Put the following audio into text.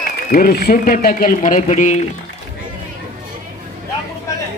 ஒரு சூப்பர் டக்கல் முறைப்படி.